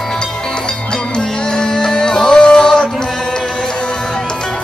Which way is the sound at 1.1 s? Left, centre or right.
Left.